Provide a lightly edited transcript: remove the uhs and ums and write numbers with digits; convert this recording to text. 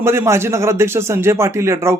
मध्ये माजी नगराध्यक्ष संजय पाटील यड्राव.